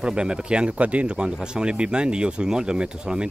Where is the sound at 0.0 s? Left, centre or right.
Centre.